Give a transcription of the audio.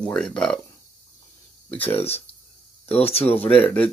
Worry about, because those two over there,